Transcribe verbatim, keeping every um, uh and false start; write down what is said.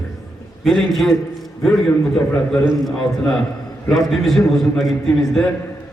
Bilin ki bir gün bu toprakların altına, Rabbimizin huzuruna gittiğimizde.